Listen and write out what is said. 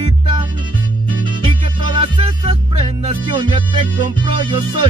Y que todas esas prendas que un día te compró yo soy.